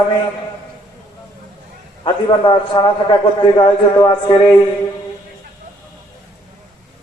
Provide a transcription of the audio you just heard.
হাতীবান্ধা থানা শাখা কর্তৃক আয়োজিত আজকের এই।